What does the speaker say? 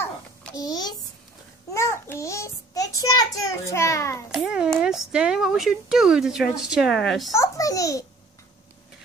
Is the treasure chest. Yes, then what we should do with the treasure chest? Open it.